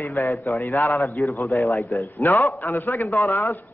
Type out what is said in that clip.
Mad, Thorny. Not on a beautiful day like this. No, on the second thought, Alice,